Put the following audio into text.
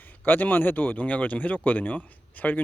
까지만 해도 농약을 좀 해줬거든요. 살균.